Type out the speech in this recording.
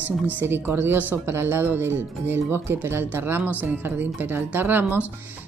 Jesús Misericordioso para el lado del bosque Peralta Ramos, en el jardín Peralta Ramos.